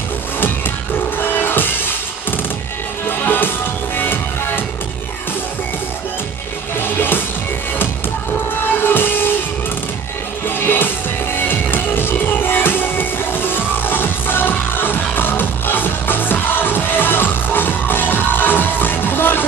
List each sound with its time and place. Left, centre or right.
0.4 s music: left
6.8 s music: left
8.5 s music: left
10.4 s music: left